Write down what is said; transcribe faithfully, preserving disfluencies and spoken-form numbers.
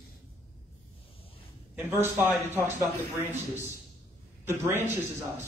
In verse five, it talks about the branches. The branches is us.